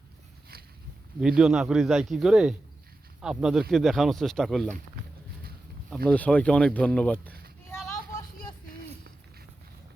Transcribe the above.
Video না করে যাই কি করে, আপনাদেরকে দেখানোর চেষ্টা করলাম। আপনাদের সবাইকে অনেক ধন্যবাদ। বসিয়েছিস।